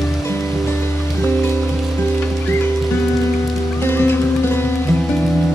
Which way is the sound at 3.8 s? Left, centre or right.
Left.